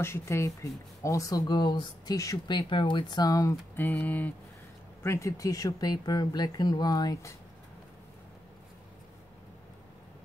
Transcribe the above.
Washi tape also goes tissue paper with some printed tissue paper, black and white.